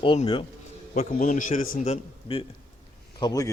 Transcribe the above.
Olmuyor. Bakın bunun içerisinden bir kablo.